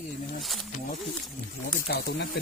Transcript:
นะครับหัวเป็นเต่าตรงนั้นเป็น